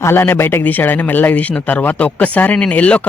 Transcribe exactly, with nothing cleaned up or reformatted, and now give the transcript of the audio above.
అలానే బయటకు తీసాడని మెల్లగా తీసిన తర్వాత ఒక్కసారి నేను ఎల్లో.